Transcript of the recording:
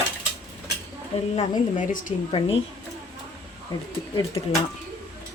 எல்லாமே இந்த மாதிரி ஸ்டீம் பண்ணி எடுத்துக்கலாம்.